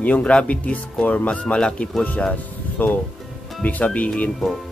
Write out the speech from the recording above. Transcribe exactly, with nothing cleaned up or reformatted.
Yung gravity score, mas malaki po siya. So, ibig sabihin po,